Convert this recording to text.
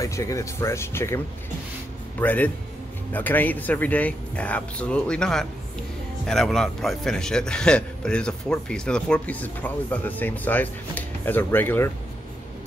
Chicken, it's fresh chicken, breaded. Now, can I eat this every day? Absolutely not. And I will not probably finish it, but it is a 4-piece. Now, the 4-piece is probably about the same size as a regular.